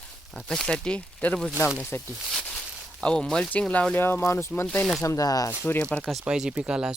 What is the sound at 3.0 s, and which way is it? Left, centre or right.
Speech, centre.